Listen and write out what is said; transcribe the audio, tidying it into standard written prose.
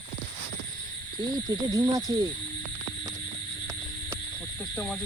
এই পেটে ডিম আছে। প্রত্যেকটা মাছের।